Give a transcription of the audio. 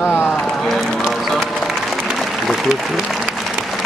Det er altså.